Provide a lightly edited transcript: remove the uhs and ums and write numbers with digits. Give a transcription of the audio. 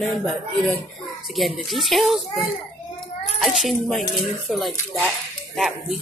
But you know, to get into details, but I changed my name for like that week.